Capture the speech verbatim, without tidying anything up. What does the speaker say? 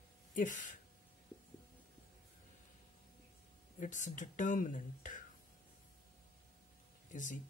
If its determinant is equal.